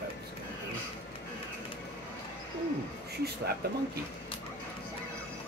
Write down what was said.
I was going to do. Ooh, she slapped a monkey.